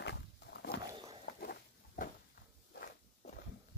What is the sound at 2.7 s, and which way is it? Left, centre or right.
Walk, left.